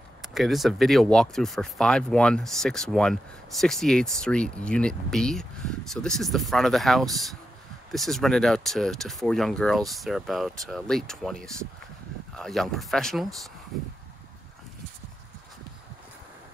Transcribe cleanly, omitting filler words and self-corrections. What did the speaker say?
Okay, this is a video walkthrough for 5161 68th Street, Unit B. So this is the front of the house. This is rented out to four young girls. They're about late 20s, young professionals.